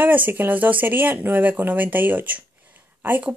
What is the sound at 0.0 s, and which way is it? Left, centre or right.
A woman's voice, right.